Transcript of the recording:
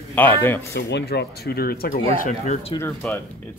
Oh, damn. So 1-drop tutor. It's like a worse Vampiric Tutor, but it's